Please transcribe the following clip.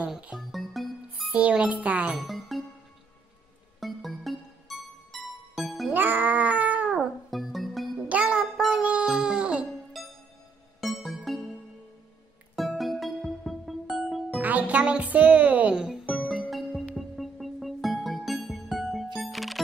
See you next time. No! Dolopony! I coming soon!